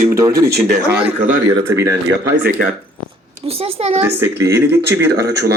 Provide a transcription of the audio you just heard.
24'ün içinde harikalar yaratabilen yapay zeka Bu ses ne lan? destekli yenilikçi bir araç olan.